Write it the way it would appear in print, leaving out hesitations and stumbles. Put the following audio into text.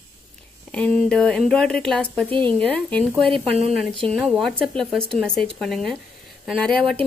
And embroidery class பற்றி நீங்கள் enquiry பண்ணணும்னு நினச்சிங்கன்னா வாட்ஸ்அப்பில் ஃபஸ்ட்டு மெசேஜ் பண்ணுங்கள். நான் நிறையா வாட்டி.